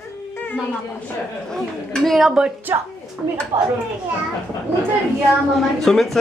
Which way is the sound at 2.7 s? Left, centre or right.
Right.